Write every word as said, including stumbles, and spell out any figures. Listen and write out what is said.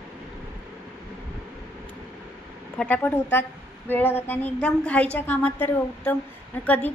फटाफट होतात, वेळ लागत नाही आणि एकदम घाईच्या कामात तर उत्तम. आणि कधी.